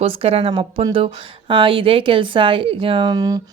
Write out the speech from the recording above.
ಗೋಸ್ಕರ ನಮ್ಮಪ್ಪಂದು ಇದೇ ಕೆಲಸ.